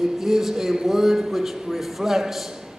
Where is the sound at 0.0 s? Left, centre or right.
Centre.